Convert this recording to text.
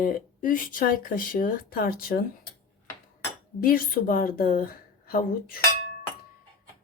3 çay kaşığı tarçın, 1 su bardağı havuç,